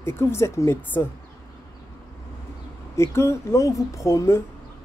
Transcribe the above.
Et que vous êtes médecin et que l'on vous promeut.